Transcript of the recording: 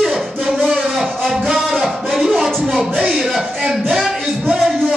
The word of God, but you are to obey it, and that is where your